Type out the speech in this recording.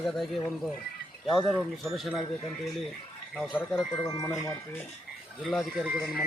ಹಾಗಾಗಿ ಒಂದು ಯಾವುದಾದ್ರು ಒಂದು ಸೊಲ್ಯೂಷನ್ ಆಗಬೇಕಂತ ಹೇಳಿ ನಾವು ಸರ್ಕಾರ ಕೂಡ ಒಂದು ಮನವಿ ಮಾಡ್ತೀವಿ, ಜಿಲ್ಲಾಧಿಕಾರಿ ಕೂಡ ಒಂದು ಮನವಿ.